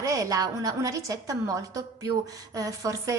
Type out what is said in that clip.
Una ricetta molto più forse.